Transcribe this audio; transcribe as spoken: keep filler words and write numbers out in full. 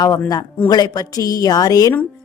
பாவம்தான். உங்களை பற்றி யாரேனும்.